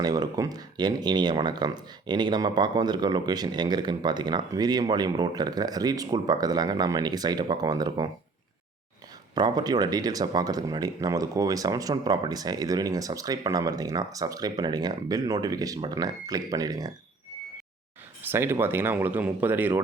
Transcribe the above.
அனைவருக்கும் என் இனிய வணக்கம். இன்றைக்கி நம்ம பார்க்க வந்திருக்க லொக்கேஷன் எங்கே இருக்குன்னு பார்த்தீங்கன்னா, வீரியம்பாளையம் ரோட்டில் இருக்கிற ரீட் ஸ்கூல் பக்கத்திலாங்க நம்ம இன்றைக்கி சைட்டை பார்க்க வந்திருக்கோம். ப்ராப்பர்ட்டியோட டீட்டெயில்ஸை பார்க்கறதுக்கு முன்னாடி நமது கோவை செவன் ஸ்டோன் ப்ராப்பர்ட்டிஸை இதுவரை நீங்கள் சப்ஸ்கிரைப் பண்ணாமல் இருந்தீங்கன்னா சப்ஸ்கிரைப் பண்ணிவிடுங்க. பெல் நோட்டிஃபிகேஷன் பட்டனை கிளிக் பண்ணிவிடுங்க. சைட்டு பார்த்தீங்கன்னா உங்களுக்கு 30 அடி ரோடு.